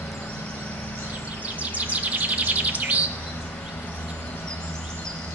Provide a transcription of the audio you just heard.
(no speech)